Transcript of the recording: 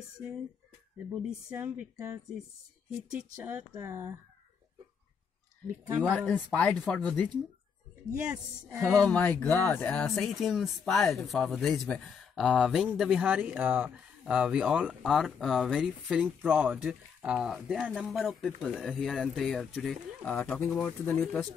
The Buddhism because he teach us become You are inspired for Buddhism? Yes. Oh my God! Yes. Say it inspired for Buddhism. Being the Vihari, we all are very feeling proud. There are a number of people here and there today talking about the new trust.